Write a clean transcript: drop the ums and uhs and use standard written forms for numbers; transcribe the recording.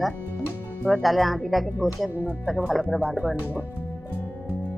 এবার তালের আঁটিটাকে ঘষে গুঁড়োটাকে ভালো করে বার করে নেব।